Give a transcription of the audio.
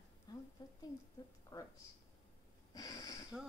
That thing, that's gross.